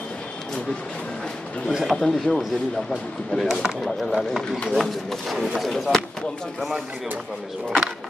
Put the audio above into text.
Attendez, je vais vous aider là-bas du côté. Vraiment.